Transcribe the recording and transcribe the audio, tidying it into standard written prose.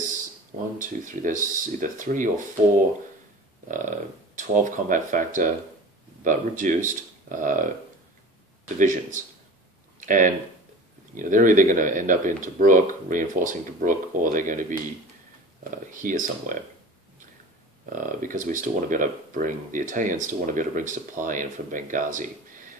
1, 2, 3, there's either 3 or 4 12 combat factor, but reduced divisions. And you know, they're either going to end up in Tobruk, reinforcing Tobruk, or they're going to be here somewhere. Because we still want to be able to bring, the Italians still want to be able to bring supply in from Benghazi.